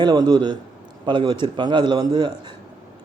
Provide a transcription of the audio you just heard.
மேலே வந்து ஒரு பலகை வச்சுருப்பாங்க. அதில் வந்து.